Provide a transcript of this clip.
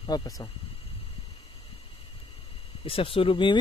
Ó, pessoal. Isso é surubim.